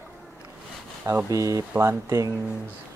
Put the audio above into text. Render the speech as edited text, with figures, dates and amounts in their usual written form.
I'll be planting